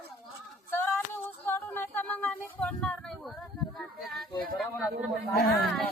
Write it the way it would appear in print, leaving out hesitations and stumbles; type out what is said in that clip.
तर आम्ही ऊस तोडू, नाही तर मग आम्ही तोडणार नाही ऊस.